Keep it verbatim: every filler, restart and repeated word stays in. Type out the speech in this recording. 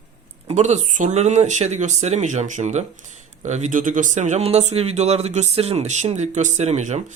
Burada sorularını şeyde gösteremeyeceğim şimdi. E, videoda gösteremeyeceğim. Bundan sonra videolarda gösteririm de şimdilik gösteremeyeceğim.